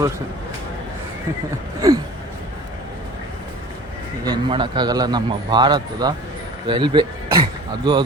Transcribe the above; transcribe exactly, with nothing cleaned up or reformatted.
ಏನು ಮಾಡೋಕ್ಕಾಗಲ್ಲ, ನಮ್ಮ ಭಾರತದ ರೈಲ್ವೆ ಅದು.